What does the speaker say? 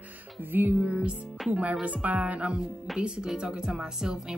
Viewers who might respond. I'm basically talking to myself and